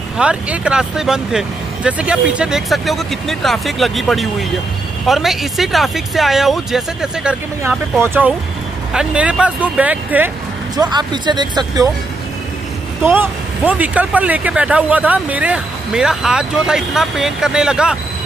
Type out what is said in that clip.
हर एक रास्ते बंद थे। जैसे कि आप पीछे देख सकते हो कि कितनी ट्रैफिक लगी पड़ी हुई है और मैं इसी ट्रैफिक से आया हूँ, जैसे तैसे करके मैं यहाँ पे पहुँचा हूँ। एंड मेरे पास दो बैग थे जो आप पीछे देख सकते हो, तो वो व्हीकल पर लेके बैठा हुआ था। मेरा हाथ जो था इतना पेन करने लगा।